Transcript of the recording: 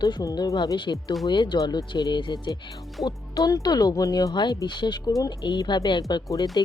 সুন্দরভাবে সেদ্ধ হয়ে জলও ছেড়ে এসেছে। অত্যন্ত লোভনীয় হয়, বিশ্বাস করুন। এইভাবে একবার করে।